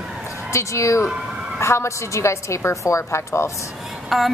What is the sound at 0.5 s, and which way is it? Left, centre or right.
A woman's voice, left.